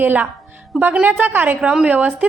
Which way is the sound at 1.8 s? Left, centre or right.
Right.